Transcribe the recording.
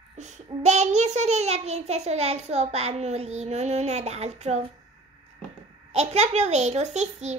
Beh, mia sorella pensa solo al suo pannolino, non ad altro. È proprio vero, sì.